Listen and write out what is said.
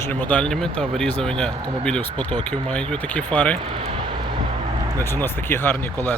Дальніми та вирізування автомобілів з потоків мають такі фари. Значить, у нас такі гарні колеса.